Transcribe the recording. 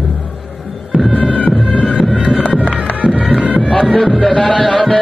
अद्भुत नजारा यहाँ पे।